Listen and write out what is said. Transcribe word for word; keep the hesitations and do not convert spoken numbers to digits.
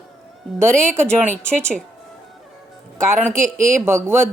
દરેક જણ ઈચ્છે છે, કારણ કે એ ભગવદ્.